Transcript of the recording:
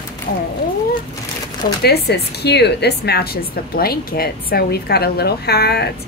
Oh, this is cute. This matches the blanket. So we've got a little hat.